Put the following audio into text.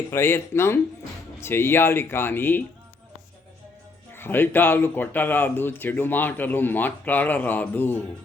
ప్రయత్నం చెయ్యాలి కానీ హల్టాలు కొట్టరాదు, చెడు మాటలు మాట్లాడరాదు.